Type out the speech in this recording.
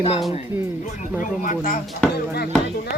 พี่น้องที่มาร่วมบุญในวันนี้